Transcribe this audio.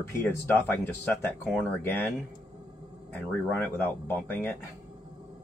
Repeated stuff, I can just set that corner again and rerun it without bumping it.